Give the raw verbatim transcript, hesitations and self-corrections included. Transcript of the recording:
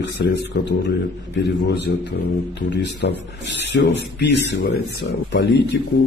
Средств, которые перевозят туристов. Все вписывается в политику.